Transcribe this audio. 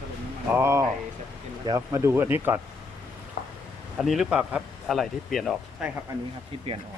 อ๋อ เดี๋ยวมาดูอันนี้ก่อน อันนี้หรือเปล่าครับ อะไรที่เปลี่ยนออก ใช่ครับ อันนี้ครับที่เปลี่ยนออก